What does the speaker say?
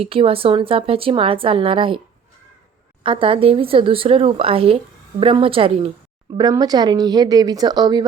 किंवा सोनचाफ्याची माळ चालणार आहे. आता देवीचं दुसरं रूप आहे ब्रह्मचारिणी. ब्रह्मचारिणी हे देवीचं अविवाहित.